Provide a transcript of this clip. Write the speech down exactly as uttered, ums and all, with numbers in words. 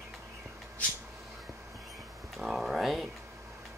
Alright.